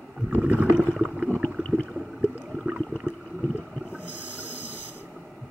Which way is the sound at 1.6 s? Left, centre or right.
Left.